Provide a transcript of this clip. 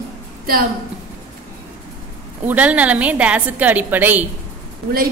உடல் நலமே டேஸுக்கு அடிப்படை.